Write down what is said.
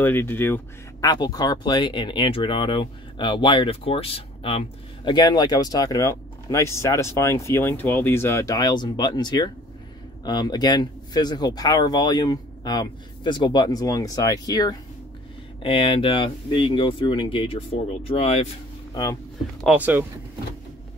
To do Apple CarPlay and Android Auto, wired, of course. Again, like I was talking about, nice satisfying feeling to all these dials and buttons here. Again, physical power volume, physical buttons along the side here, and there you can go through and engage your four-wheel drive. Also,